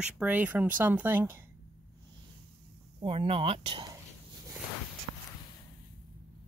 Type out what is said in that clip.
Spray from something or not.